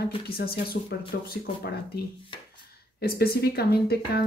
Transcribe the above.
Que quizás sea súper tóxico para ti. Específicamente